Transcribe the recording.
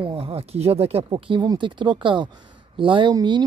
Ó, aqui já daqui a pouquinho vamos ter que trocar, ó. Lá é o mínimo.